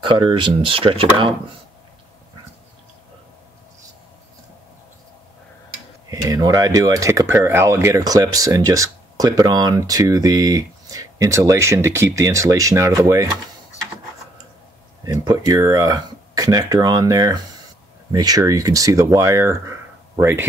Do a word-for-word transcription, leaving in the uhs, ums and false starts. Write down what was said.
cutters and stretch it out. And what I do, I take a pair of alligator clips and just clip it on to the insulation to keep the insulation out of the way. And put your uh, connector on there. Make sure you can see the wire right here.